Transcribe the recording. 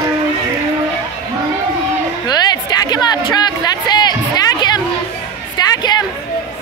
Good. Stack him up, truck. That's it. Stack him. Stack him.